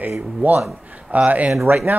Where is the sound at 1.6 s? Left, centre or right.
Right.